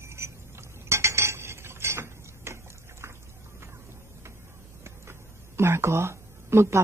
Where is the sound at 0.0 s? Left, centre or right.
Right.